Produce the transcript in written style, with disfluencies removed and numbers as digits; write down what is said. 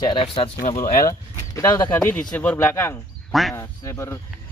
CRF 150L. Kita udah ganti di slipper belakang. Nah, slipper.